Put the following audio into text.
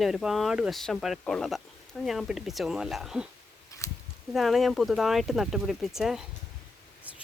ഒരുപാട് വർഷം പഴക്കമുള്ളതാണ്. അത് ഞാൻ പിടിപ്പിച്ചതൊന്നുമല്ല. ഇതാണ് ഞാൻ പുതുതായിട്ട് നട്ടുപിടിപ്പിച്ച.